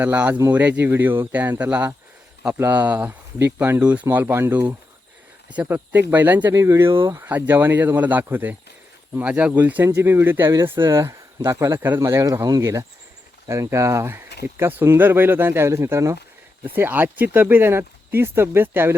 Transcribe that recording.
आज मोऱ्याची व्हिडिओ, त्यानंतरला आपला big Pandu, small Pandu, अशा प्रत्येक बैलांच्या मी व्हिडिओ आज जवानीच्या तुम्हाला दाखवते. माझ्या गुलशनची मी व्हिडिओ त्यावेळेस दाखवायला खरंच माझ्याकडे राहून गेला, कारण का इतका सुंदर बैल होता ना त्यावेळेस मित्रांनो. जसे आजची तब्येत आहे ना, तीच तब्येत त्यावेळेस.